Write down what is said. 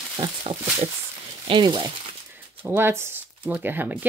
That's how it is. Anyway, so let's look at him again.